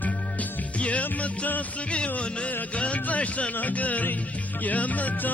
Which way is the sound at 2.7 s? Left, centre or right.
Left.